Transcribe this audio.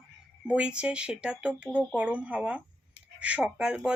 বইছে, সেটা তো পুরো গরম হাওয়া। সকাল।